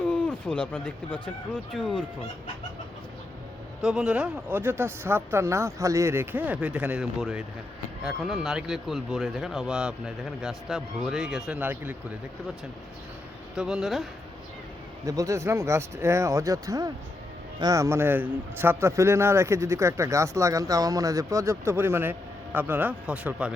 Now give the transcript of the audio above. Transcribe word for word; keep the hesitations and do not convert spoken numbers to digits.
ফুল আপনারা দেখতে পাচ্ছেন, প্রচুর ফুল। তো বন্ধুরা, অযথা ছাদটা না ফালিয়ে রেখে এই দেখেন এরকম বড়, এই দেখেন এখনও নারকেলের কুল ভরে, দেখেন অভাব নাই, দেখেন গাছটা ভরেই গেছে নারকেলের কুলে, দেখতে পাচ্ছেন। তো বন্ধুরা, যে বলতেছিলাম গাছ অযথা হ্যাঁ মানে ছাদটা ফেলে না রেখে যদি কয়েকটা গাছ লাগান, তো আমার মনে হয় যে পর্যাপ্ত পরিমাণে আপনারা ফসল পাবেন।